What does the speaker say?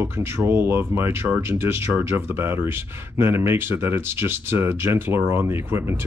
Control of my charge and discharge of the batteries. And then it makes it that it's just gentler on the equipment.